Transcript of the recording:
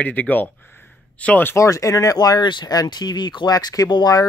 Ready to go. So as far as internet wires and TV coax cable wires,